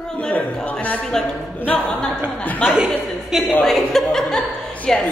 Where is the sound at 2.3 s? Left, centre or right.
Left.